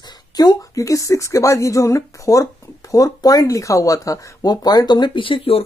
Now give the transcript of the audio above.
क्यों? क्योंकि 6 के बाद ये जो हमने 4 पॉइंट लिखा हुआ था वो पॉइंट तो हमने पीछे की ओर।